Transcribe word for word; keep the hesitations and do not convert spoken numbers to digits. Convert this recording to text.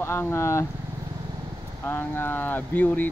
Ang uh, ang uh, view rito.